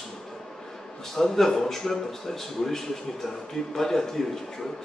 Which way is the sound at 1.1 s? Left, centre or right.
Centre.